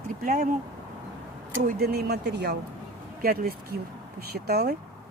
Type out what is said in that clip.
Закріпляємо пройдений матеріал. 5 листків посчитали.